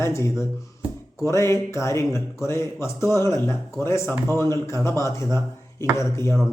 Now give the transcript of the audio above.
ചെയ്ത് കുറേ കാര്യങ്ങൾ, കുറേ വസ്തുവകകളല്ല, കുറേ സംഭവങ്ങൾ, കടബാധ്യത ഇങ്ങേർക്ക് ഇയാൾ.